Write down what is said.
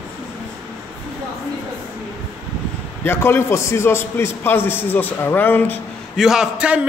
They are calling for scissors. Please pass the scissors around. You have 10 minutes.